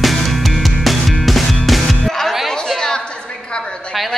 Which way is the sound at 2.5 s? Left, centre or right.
Centre.